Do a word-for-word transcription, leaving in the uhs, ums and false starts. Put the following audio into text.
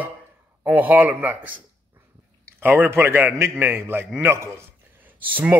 On Harlem Nights. I already probably got a nickname like Knuckles, Smoke.